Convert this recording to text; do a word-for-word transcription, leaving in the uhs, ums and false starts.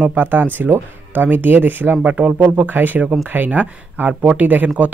পাতা আনছিল, তো আমি দিয়ে দেখছিলাম, বাট অল্প অল্প খাই, সেরকম খাই না। আর পটি দেখেন কত।